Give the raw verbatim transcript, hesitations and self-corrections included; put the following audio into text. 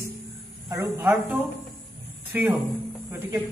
আৰু ভাৰ্বটো থ্ৰী হ'ব। গতিকে।